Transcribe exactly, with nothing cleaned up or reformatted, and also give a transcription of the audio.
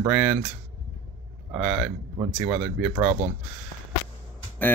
Brand. I wouldn't see why there'd be a problem.